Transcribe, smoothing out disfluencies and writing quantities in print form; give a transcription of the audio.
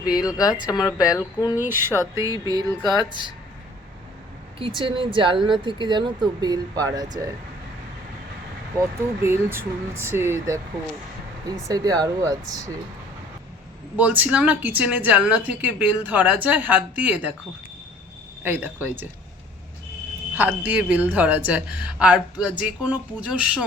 Bell গাছ, আমার ব্যালকনির সাথেই বেল গাছ। কিচেনের জানলা থেকে জানো তো বেল পাড়া যায়। কত বেল ঝুলছে দেখো, এই সাইডে আরও আছে। বলছিলাম না কিচেনের জানলা থেকে বেল ধরা যায় হাত দিয়ে, দেখো এই দেখো, এই যে হাত দিয়ে বেল ধরা যায়। আর যে কোনো পুজোর সময়।